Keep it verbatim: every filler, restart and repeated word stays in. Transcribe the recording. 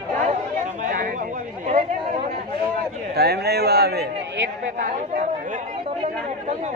Time नहीं हुआ अभी। एक पैंतालीस।